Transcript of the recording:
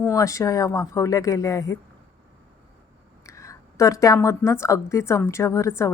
अशा या वाफवल्या गेल्या आहेत. तर त्यामधनंच अगदी चमच्याभर.